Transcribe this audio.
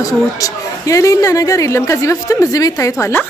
ሰዎች የሌለ ነገር የለም። ከዚህ በፊትም እዚህ ቤት ታይቷል።